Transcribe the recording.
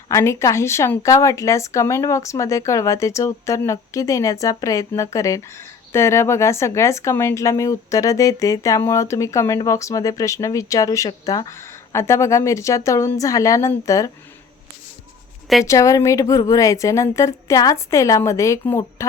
आणि काही शंका वाटल्यास कमेंट बॉक्समध्ये कळवा, त्याचं उत्तर नक्की देण्याचा प्रयत्न करेल. तर बघा, सगळ्याच कमेंटला मी उत्तरं देते, त्यामुळं तुम्ही कमेंट बॉक्समध्ये प्रश्न विचारू शकता. आता बघा, मिरच्या तळून झाल्यानंतर त्याच्यावर मीठ भुरभुरायचे. नंतर त्याच तेलामध्ये एक मोठा